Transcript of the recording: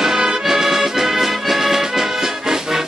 (no speech)